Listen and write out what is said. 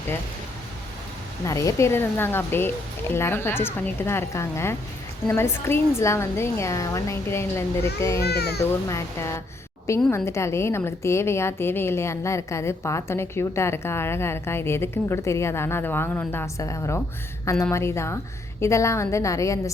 நிறைய பேர் இருந்தாங்க. அப்படியே எல்லாரும் பர்ச்சேஸ் பண்ணிட்டு தான் இருக்காங்க. இந்த மாதிரி ஸ்க்ரீன்ஸ்லாம் வந்து இங்கே 199லேருந்து இருக்குது. அண்ட் இந்த டோர் மேட்டு பிங் வந்துட்டாலே நம்மளுக்கு தேவையா தேவையில்லையான்லாம் இருக்காது. பார்த்தோன்னே க்யூட்டாக இருக்கா, அழகாக இருக்கா, இது எதுக்குன்னு கூட தெரியாது, ஆனால் அதை வாங்கணும்னு தான் ஆசை வரும். அந்த மாதிரி தான் இதெல்லாம் வந்து நிறைய அந்த.